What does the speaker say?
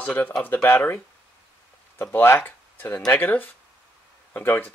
Positive of the battery, the black to the negative. I'm going to